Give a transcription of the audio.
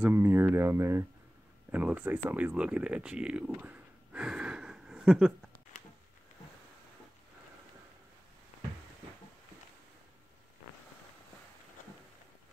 There's a mirror down there, and it looks like somebody's looking at you.